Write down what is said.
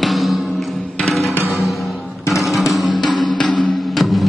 (no speech)